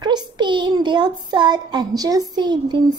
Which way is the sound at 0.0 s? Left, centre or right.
Centre.